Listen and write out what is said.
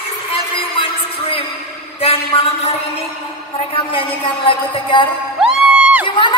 Everyone's Dream. Dan malam hari ini mereka menyanyikan lagu Tegar. Gimana?